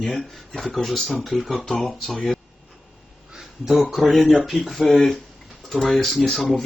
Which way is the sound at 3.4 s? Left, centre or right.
Centre.